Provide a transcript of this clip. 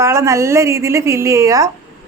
സവാള നല്ല രീതിയിൽ ഫില്ല് ചെയ്യുക.